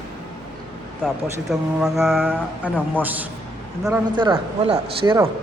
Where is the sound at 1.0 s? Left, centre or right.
Centre.